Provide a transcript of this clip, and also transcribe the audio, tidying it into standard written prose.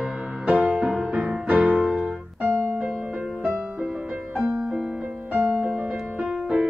(no speech)